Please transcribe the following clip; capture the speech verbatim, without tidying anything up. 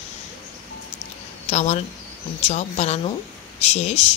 তো আমার চপ বানানো শেষ।